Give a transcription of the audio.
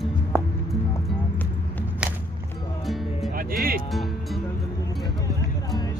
हाँ जी।